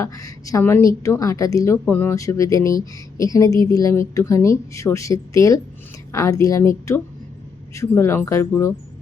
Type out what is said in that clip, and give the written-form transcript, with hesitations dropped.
সামান্য একটু আটা দিলেও কোনো অসুবিধে নেই। এখানে দিয়ে দিলাম একটুখানি সর্ষের তেল আর দিলাম একটু শুকনো লঙ্কার গুঁড়ো।